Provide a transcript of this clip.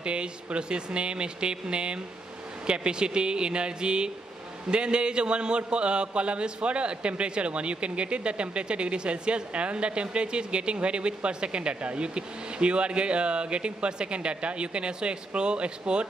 Process name, step name, capacity, energy. Then there is a one more column is for temperature one. You can get it the temperature degree Celsius, and the temperature is getting vary with per second data. You are getting per second data. You can also export.